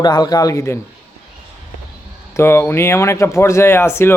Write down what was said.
হালকা আলগি দেন। তো উনি এমন একটা পর্যায়ে আসিল।